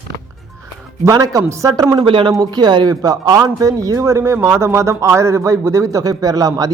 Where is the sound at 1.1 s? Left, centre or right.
Right.